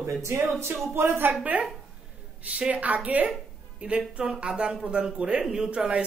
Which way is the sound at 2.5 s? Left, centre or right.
Right.